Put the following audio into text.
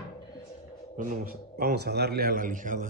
Bueno, vamos a darle a la lijada.